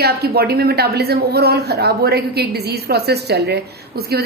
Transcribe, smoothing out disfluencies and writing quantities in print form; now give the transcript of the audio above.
आपकी बॉडी में metabolism overall खराब हो रहा है क्योंकि एक डिजीज प्रोसेस चल रहा है, उसकी वजह।